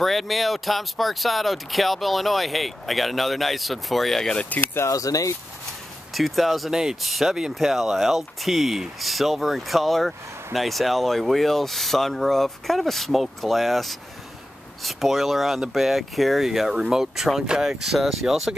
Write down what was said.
Brad Mayo, Tom Sparks Auto, DeKalb, Illinois. Hey, I got another nice one for you. I got a 2008 Chevy Impala LT, silver in color, nice alloy wheels, sunroof, kind of a smoked glass, spoiler on the back here. You got remote trunk access. You also